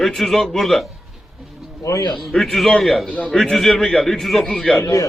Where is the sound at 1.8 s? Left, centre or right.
Left.